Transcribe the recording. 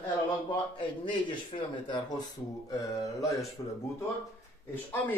El alakba egy 4,5 méter hosszú Lajos Fülöp bútort, és ami